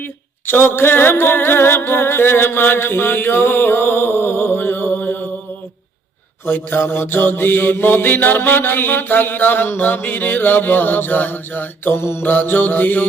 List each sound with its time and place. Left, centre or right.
0.0 s a sound: left
6.4 s mantra: left
12.2 s mantra: left